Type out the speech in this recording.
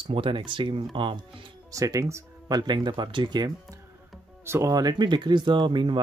Smooth and extreme settings while playing the PUBG game. So let me decrease the